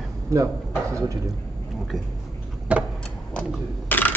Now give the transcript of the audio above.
No, this is what you do. Okay. 1, 2.